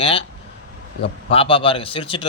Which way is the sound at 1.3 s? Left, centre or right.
Centre.